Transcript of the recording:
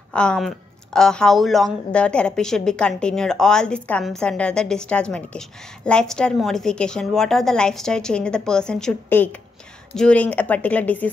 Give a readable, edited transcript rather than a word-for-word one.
How long the therapy should be continued. All this comes under the discharge medication. Lifestyle modification. What are the lifestyle changes the person should take during a particular disease?